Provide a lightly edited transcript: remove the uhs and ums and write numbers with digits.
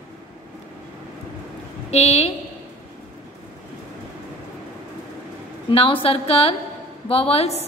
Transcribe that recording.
A. Now circle vowels.